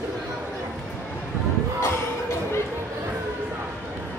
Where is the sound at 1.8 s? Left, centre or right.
Left.